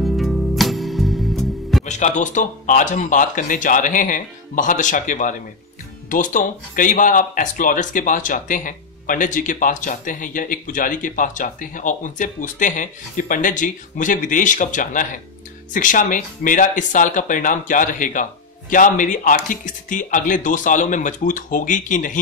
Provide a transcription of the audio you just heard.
नमस्कार दोस्तों, आज हम बात करने जा रहे हैं महादशा के बारे में। दोस्तों, कई बार आप एस्ट्रोलॉजर्स के पास जाते हैं, पंडित जी के पास जाते हैं या एक पुजारी के पास जाते हैं और उनसे पूछते हैं कि पंडित जी मुझे विदेश कब जाना है, शिक्षा में मेरा इस साल का परिणाम क्या रहेगा, क्या मेरी आर्थिक स्थिति अगले 2 सालों में मजबूत होगी कि नहीं।